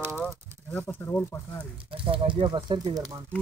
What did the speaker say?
دا په سرول پکار دي. کاکا جی بستر کې درمان.